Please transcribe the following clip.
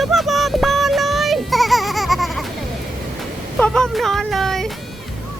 พ่อบอมนอนเลย พ่อบอมนอนเลย